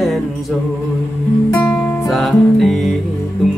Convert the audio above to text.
Rồi ra đi.